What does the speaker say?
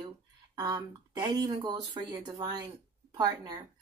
That even goes for your divine partner.